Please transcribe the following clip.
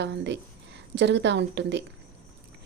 జరుగుతూ ఉంటుంది.